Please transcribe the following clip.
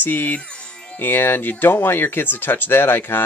And you don't want your kids to touch that icon.